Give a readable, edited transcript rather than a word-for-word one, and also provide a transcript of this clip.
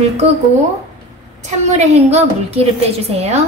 불 끄고 찬물에 헹궈 물기를 빼주세요.